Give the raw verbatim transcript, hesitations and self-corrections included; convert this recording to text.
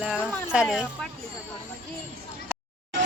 चालू आहे.